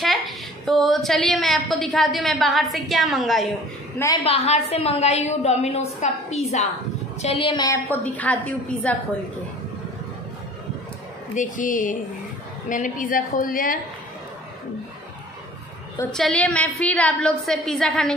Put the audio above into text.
है। तो चलिए मैं आपको दिखाती हूँ मैं बाहर से क्या मंगाई हूँ। मैं बाहर से मंगाई हूँ डोमिनोज का पिज़्ज़ा। चलिए मैं आपको दिखाती हूँ पिज़्ज़ा खोल के। देखिए मैंने पिज़्ज़ा खोल दिया। तो चलिए मैं फिर आप लोग से पिज़्ज़ा खाने।